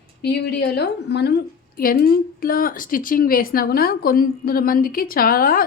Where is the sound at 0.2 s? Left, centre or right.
Left.